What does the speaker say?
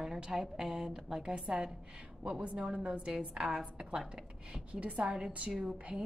Type, and like I said, what was known in those days as eclectic. He decided to paint